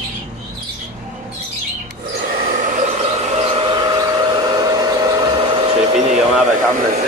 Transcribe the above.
شايفين يا جماعة بقت عامله إزاي؟